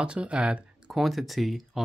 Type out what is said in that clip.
How to add quantity on